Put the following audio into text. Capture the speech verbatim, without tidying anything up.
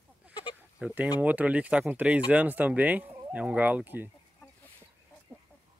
Eu tenho um outro ali que está com três anos também. É um galo que